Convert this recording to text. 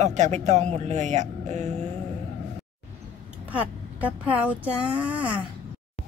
ออกจากใบตองหมดเลยอ่ะ ผัดกะเพราจ้า